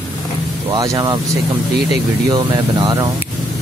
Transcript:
तो आज हम आपसे कंप्लीट एक वीडियो मैं बना रहा हूँ।